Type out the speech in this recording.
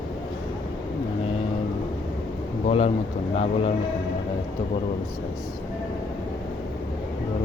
মানে বলার মতন না বলার মতন, মানে এত বড় বড় সাইজ। বড়।